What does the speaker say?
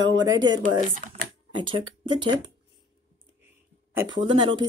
So what I did was I took the tip, I pulled the metal piece.